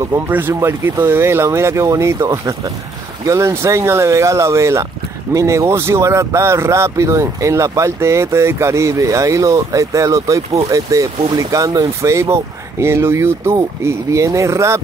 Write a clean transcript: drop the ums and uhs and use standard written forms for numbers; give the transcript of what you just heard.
Cómprense un barquito de vela, mira qué bonito. Yo le enseño a navegar la vela. Mi negocio va a estar rápido en la parte este del Caribe. Ahí lo estoy publicando en Facebook y en YouTube. Y viene rápido.